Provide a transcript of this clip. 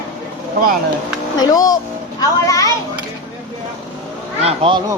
เขาว่าอะไร ไม่รู้ เอาอะไร พอลูก